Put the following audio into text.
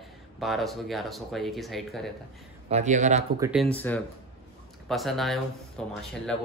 1200-1100 का एक ही साइड का रहता है। बाकी अगर आपको किटन्स पसंद आए हो तो माशाल्लाह।